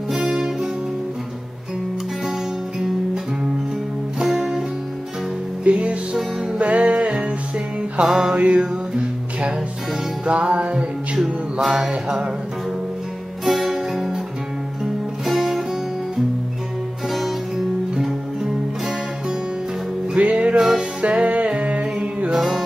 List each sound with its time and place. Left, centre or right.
0.2 s guitar: centre
4.2 s music: centre
5.6 s music: right
8.1 s music: centre
8.4 s music: right
11.6 s music: centre
11.9 s music: right
13.5 s music: centre
15.2 s music: centre
17.1 s music: centre
20.2 s music: right
20.5 s music: centre
21.0 s music: right
22.3 s music: centre